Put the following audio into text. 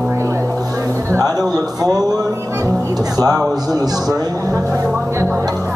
I don't look forward to flowers in the spring.